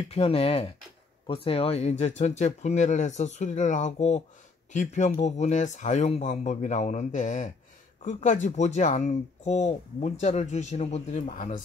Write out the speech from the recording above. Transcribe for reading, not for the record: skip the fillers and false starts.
뒤편에 보세요. 이제 전체 분해를 해서 수리를 하고 뒤편 부분에 사용 방법이 나오는데 끝까지 보지 않고 문자를 주시는 분들이 많으세요.